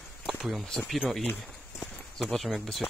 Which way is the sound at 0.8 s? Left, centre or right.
Centre.